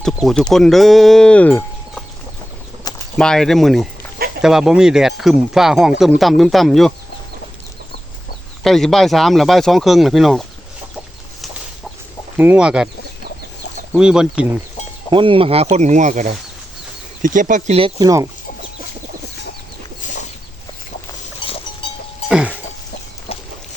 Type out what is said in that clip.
ทุกคู่ทุกคนเด้อ บ่ายได้อมื้อนี้แต่ว่าบ่มีแดดครึ้มฟ้าฮ้องตึมตั้มตึมตั้มอยู่ ใกล้สิบ่าย 3แล้วบ่าย 2 ครึ่งแล้วพี่น้อง มันงัวกัน บ่มีบ่อนกิน หนมาหาคนงัวก็ได้ สิเก็บผักขี้เหล็กพี่น้อง